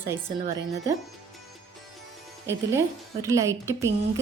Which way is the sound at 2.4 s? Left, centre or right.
Centre.